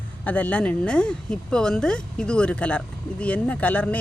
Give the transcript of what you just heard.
அதெல்லாம் நின்று இப்போ வந்து இது ஒரு கலர். இது என்ன கலர்னே.